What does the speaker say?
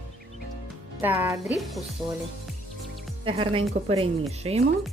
Та дрібку солі. Це гарненько перемішуємо.